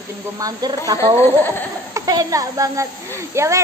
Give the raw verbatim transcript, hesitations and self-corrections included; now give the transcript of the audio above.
Bikin gue mager tahu. Enak banget. Ya wes.